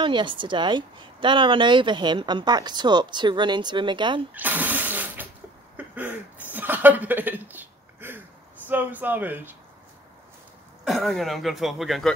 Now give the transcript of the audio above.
Yesterday, then I ran over him and backed up to run into him again. Savage! So savage. Hang on, I'm going to fill up again quick.